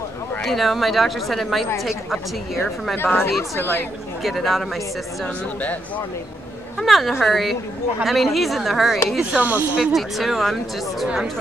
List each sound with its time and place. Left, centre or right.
0.4 s speech: centre
3.0 s speech: left
4.2 s speech: centre
6.8 s speech: centre
9.3 s speech: right
9.9 s speech: centre